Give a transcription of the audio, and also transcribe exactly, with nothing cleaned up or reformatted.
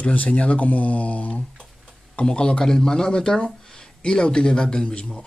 Os lo he enseñado cómo, cómo colocar el manómetro y la utilidad del mismo.